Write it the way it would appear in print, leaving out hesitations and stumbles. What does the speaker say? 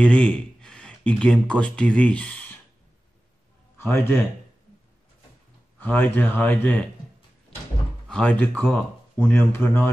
Ri i Game Cost TV-s. Hajde. Hajde, hajde. Hajde ka, unë jam pronari.